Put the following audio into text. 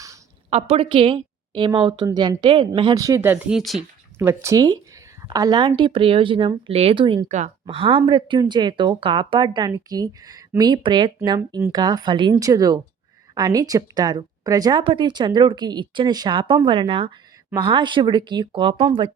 అప్పటికే ఏమవుతుంది అంటే మహర్షి దధీచి వచ్చి అలాంటి ప్రయోజనం లేదు, ఇంకా మహామృత్యుంజయతో కాపాడడానికి మీ ప్రయత్నం ఇంకా ఫలించదు అని చెప్తారు. ప్రజాపతి చంద్రుడికి ఇచ్చిన శాపం వలన మహాశివుడికి కోపం వచ్చి.